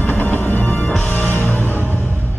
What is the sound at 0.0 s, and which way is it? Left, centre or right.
Music, left.